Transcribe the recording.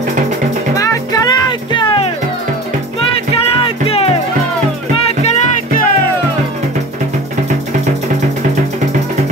Makaleke! Makaleke! Makaleke!